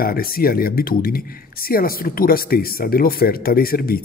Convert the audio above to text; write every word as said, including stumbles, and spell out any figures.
Sia le abitudini sia la struttura stessa dell'offerta dei servizi.